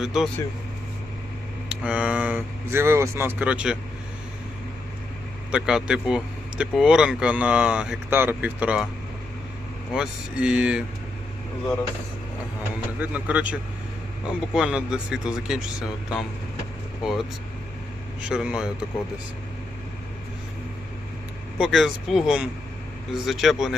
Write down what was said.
Відосів. З'явилась у нас, коротше, така типу оранка на гектар півтора. Ось і зараз. Ага, вам не видно. Коротше, ну, буквально де світло закінчиться, от там. От. Шириною тако десь. Поки з плугом зачеплений.